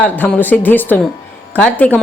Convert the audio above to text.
అర్థములు సిద్ధిస్తును. Karthika.